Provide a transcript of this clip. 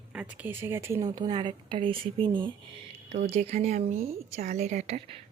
আজকে এসে গেছি নতুন আরেকটা রেসিপি নিয়ে। তো যেখানে আমি চালের আটার